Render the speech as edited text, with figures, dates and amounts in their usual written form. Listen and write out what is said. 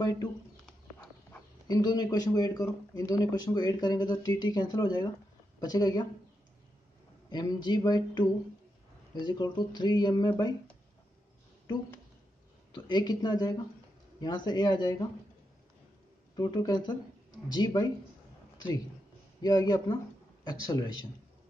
By 2। इन दोनों equation को add करो, इन दोनों इक्वेशन को ऐड करेंगे तो T T cancel हो जाएगा, बचेगा क्या mg by 2 is equal to 3 ma by 2। तो ए कितना आ जाएगा, यहाँ से ए आ जाएगा 2 2 cancel, g by 3, ये आ गया अपना एक्सेलरेशन।